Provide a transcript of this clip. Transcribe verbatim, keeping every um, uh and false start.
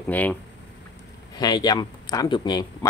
Ngàn, hai trăm tám mươi ngàn.